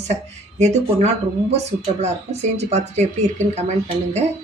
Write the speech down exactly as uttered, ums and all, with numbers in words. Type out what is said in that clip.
எதுக்கு ஒரு நாள் ரொம்ப சூட்டபுளாக இருக்கும். செஞ்சு பார்த்துட்டு எப்படி இருக்குன்னு கமெண்ட் பண்ணுங்கள்.